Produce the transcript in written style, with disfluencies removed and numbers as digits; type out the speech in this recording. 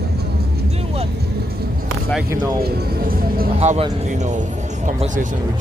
Doing what? Like, you know, having, you know, conversation with